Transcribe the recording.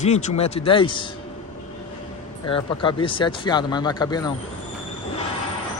1,10 m. Era pra caber 7 fiadas, mas não vai caber não.